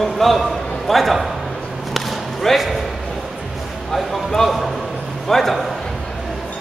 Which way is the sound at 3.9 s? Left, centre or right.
Centre.